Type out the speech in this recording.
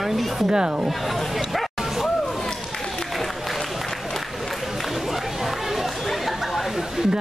Go.